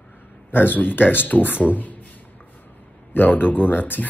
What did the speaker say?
That's what you guys stole phone. Yeah, they go na thief.